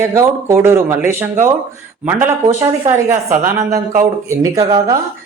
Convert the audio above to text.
గౌడ్, కోడూరు మల్లేశం గౌడ్, మండల కోశాధికారిగా సదానందం గౌడ్ ఎన్నిక కాగా,